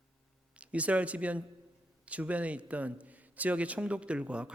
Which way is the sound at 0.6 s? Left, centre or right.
Right.